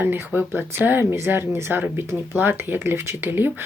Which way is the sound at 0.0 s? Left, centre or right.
Right.